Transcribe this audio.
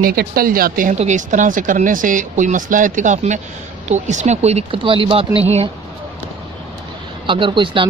के टल जाते हैं, तो कि इस तरह से करने से कोई मसला है एतिकाफ़ में? तो इसमें कोई दिक्कत वाली बात नहीं है। अगर कोई इस्लामी।